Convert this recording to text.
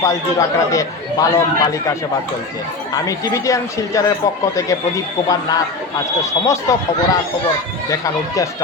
বালজির আখড়াতে বালক বালিকা সেবা চলছে। আমি TV10 শিলচরের পক্ষ থেকে প্রদীপ কুমার নাথ আজকে সমস্ত খবরাখবর দেখানোর চেষ্টা।